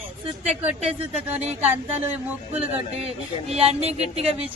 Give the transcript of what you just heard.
సుత్తె కొట్టే సుత్తతోని కంతలు ముక్కులు కొట్టి ఇవన్నీ గిట్టిగా.